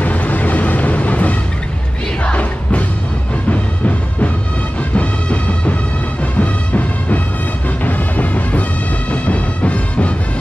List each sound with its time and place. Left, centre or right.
0.0 s music: left